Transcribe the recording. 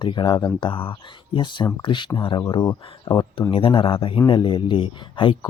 ಮುಖ್ಯಮಂತ್ರಿಗಳಾದಂತಹ SM. ಕೃಷ್ಣರವರು ಅವತ್ತು ನಿಧನರಾದ ಹಿನ್ನೆಲೆಯಲ್ಲಿ ಹೈಕೋರ್ಟ್.